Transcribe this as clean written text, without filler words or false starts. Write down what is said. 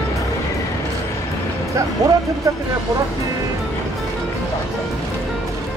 자, 볼하트 부탁드려요. 볼하트.